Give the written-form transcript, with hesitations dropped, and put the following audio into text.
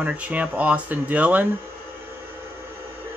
Champ Austin Dillon.